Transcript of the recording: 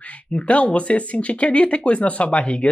Então, você sentir que ali ia ter coisa na sua barriga.